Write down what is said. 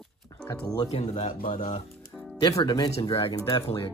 Have to look into that, but Different Dimension Dragon, definitely a